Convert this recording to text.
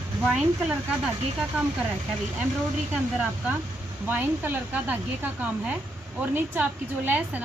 Wine colour का धागे का काम कर रखा है भाई, एम्ब्रॉयडरी के अंदर आपका वाइन कलर का धागे का काम है। और नीचे आपकी जो लेस है ना।